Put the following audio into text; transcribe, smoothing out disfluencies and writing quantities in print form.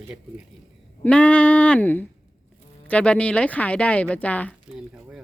เฮ็ดบุญกฐิน นั่นเกิดบัดนี้เลยขายได้บ่จ้า แม่นครับ